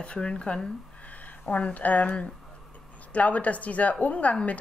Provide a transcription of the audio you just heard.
Erfüllen können. Und ich glaube, dass dieser Umgang mit